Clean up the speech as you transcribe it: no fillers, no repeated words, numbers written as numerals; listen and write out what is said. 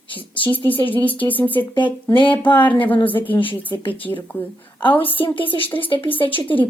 6285 непарне, воно закінчується п'ятіркою. А ось 7354.